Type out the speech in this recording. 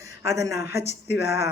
ಅದನ್ನು ಹಚ್ತೀವಿ.